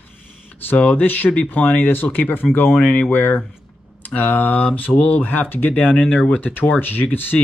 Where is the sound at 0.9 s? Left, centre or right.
Left.